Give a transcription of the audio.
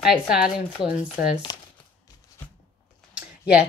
Outside influences. Yeah,